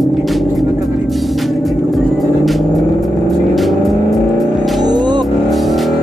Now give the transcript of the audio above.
Pusing belakang kali. Kau pusing jalan. Pusing. Oh.